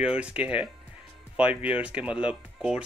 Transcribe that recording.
Years के है, 5 years के मतलब कोर्स।